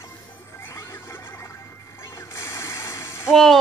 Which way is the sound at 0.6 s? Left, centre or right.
Left.